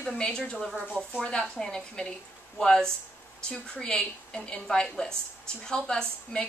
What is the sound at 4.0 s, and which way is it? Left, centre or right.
Speech, centre.